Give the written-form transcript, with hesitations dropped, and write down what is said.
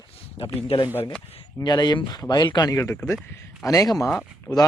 அப்படி இங்காலையும் பாருங்கள், இங்காலையும் வயல்காணிகள் இருக்குது. அநேகமாக.